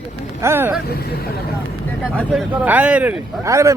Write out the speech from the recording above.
হ্যাঁ, আরে আরে আরে ভাই।